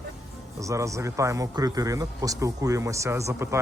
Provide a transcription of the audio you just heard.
Зараз завітаємо в критий ринок, поспілкуємося, запитаємо.